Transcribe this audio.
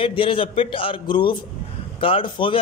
There is a pit or groove called fovea.